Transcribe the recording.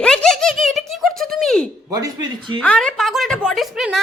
এই কি, কি, কি, এটা কি করছো তুমি? বডি স্প্রে দিচ্ছি। আরে পাগল, এটা বডি স্প্রে না।